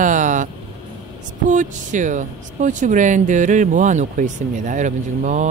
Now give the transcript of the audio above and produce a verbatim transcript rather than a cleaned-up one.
스포츠, 스포츠 브랜드를 모아놓고 있습니다. 여러분 지금 뭐.